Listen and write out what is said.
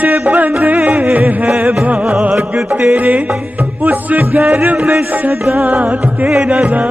बंधे हैं भाग तेरे, उस घर में सदा तेरा।